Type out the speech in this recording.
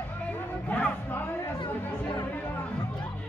Ya está casi arriba.